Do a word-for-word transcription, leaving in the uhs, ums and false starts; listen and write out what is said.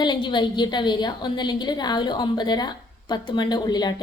അല്ലെങ്കിൽ വൈകിട്ടാണ് വരിക, ഒന്നല്ലെങ്കിൽ രാവിലെ ഒമ്പതര പത്ത് മണിയുടെ ഉള്ളിലാട്ടോ.